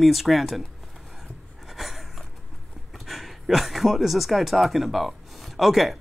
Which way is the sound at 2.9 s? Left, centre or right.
Centre.